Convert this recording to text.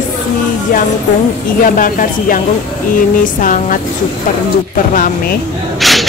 Si Jangkung, iga bakar si Jangkung ini sangat super duper rame.